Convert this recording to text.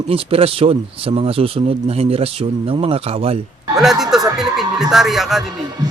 Inspirasyon sa mga susunod na henerasyon ng mga kawal. Mula dito sa Philippine Military Academy,